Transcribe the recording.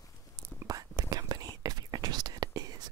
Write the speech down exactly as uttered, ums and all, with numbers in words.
But the company, if you're interested, is